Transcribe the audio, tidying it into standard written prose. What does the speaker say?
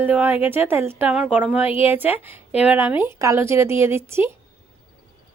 দেওয়া হয়ে গেছে, তেলটা আমার গরম হয়ে গিয়েছে। এবার আমি কালো জিরে দিয়ে দিচ্ছি।